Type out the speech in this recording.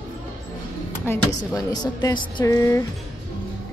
Ay, this one is a tester.